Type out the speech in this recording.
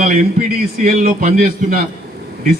ఎన్పిడిసిఎల్లో పనిచేస్తున్న.